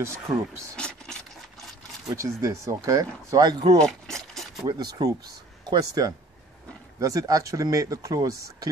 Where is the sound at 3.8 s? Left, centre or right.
Centre.